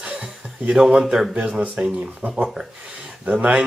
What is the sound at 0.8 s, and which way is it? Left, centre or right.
Speech, centre.